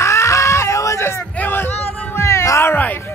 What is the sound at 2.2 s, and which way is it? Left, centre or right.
Cat, left.